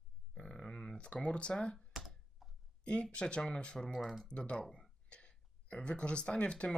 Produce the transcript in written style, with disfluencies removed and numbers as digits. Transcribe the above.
w komórce i przeciągnąć formułę do dołu. Wykorzystanie w tym